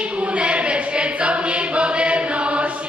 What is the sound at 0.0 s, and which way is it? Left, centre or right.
Choir, right.